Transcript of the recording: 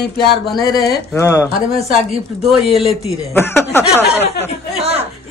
प्यार बने रहे। हाँ। हमेशा गिफ्ट दो, ये लेती रहे।